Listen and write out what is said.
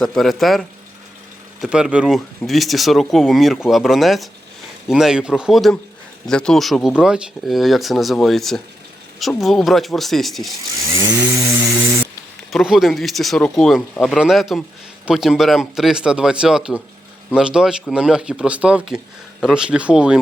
Перетер. Тепер беру 240 мірку Абронет і нею проходимо для того, щоб убрати, як це називається, щоб убрати ворсистість. Проходимо 240 абронетом, потім беремо 320 наждачку на м'які проставки, розшліфовуємо.